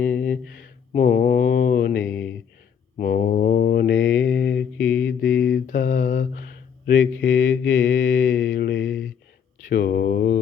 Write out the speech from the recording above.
মনে মনে কি দ্বিধা রেখে গেলে।